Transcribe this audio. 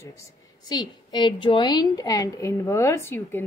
See, adjoint and inverse you can